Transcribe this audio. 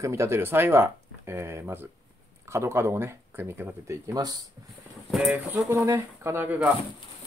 組み立てる際は、まず角角をね、組み立てていきます。付属のね、金具が